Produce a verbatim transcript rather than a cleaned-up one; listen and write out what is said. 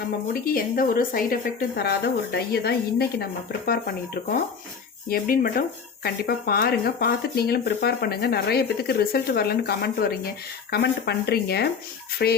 நம்ம முடிக்கு எந்த ஒரு சைடு எஃபெக்ட்டும் தராத ஒரு டையை தான் இன்றைக்கி நம்ம ப்ரிப்பேர் பண்ணிகிட்ருக்கோம். எப்படின்னு மட்டும் கண்டிப்பாக பாருங்கள். பார்த்துட்டு நீங்களும் ப்ரிப்பேர் பண்ணுங்கள். நிறைய பேத்துக்கு ரிசல்ட் வரலன்னு கமெண்ட் வரீங்க, கமெண்ட் பண்ணுறீங்க. ஃப்ரே.